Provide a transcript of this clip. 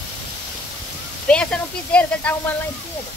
Pensa no piseiro que ele tá arrumando lá em cima.